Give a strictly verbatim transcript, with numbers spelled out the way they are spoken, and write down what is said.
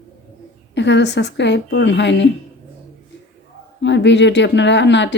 এক হাজার সাবস্ক্রাইব পূরণ হয়নি। আমার ভিডিওটি আপনারা না।